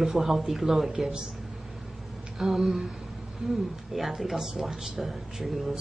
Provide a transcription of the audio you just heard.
Beautiful healthy glow it gives. Yeah, I think I'll swatch the Dreamousse